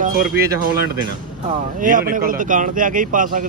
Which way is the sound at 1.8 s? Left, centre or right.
Right.